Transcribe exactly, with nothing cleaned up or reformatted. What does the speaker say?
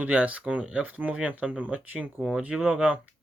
Jak mówiłem w tamtym odcinku od Vloga.